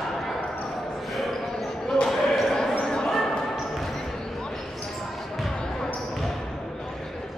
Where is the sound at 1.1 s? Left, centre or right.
Centre.